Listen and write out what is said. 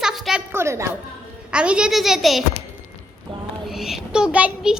Subscribe করে দাও। আমি যেতে যেতে তো গাইস।